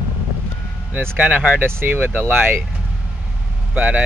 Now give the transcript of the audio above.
And it's kind of hard to see with the light, but